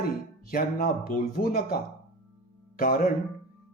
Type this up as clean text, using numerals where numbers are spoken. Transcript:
ह्यांना बोलवू नका, कारण.